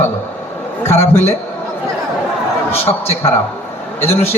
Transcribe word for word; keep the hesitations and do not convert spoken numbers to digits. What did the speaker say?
ভালো, খারাপ হইলে সবচেয়ে খারাপ। এজন্য।